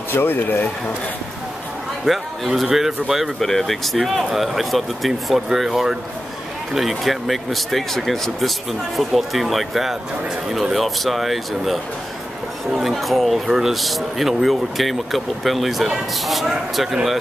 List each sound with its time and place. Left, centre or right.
0.1 s speech: left
2.0 s a man's voice: centre
3.3 s a man's voice: centre
12.9 s a man's voice: centre